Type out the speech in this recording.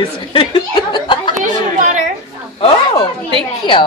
Here's your water. Oh, thank you.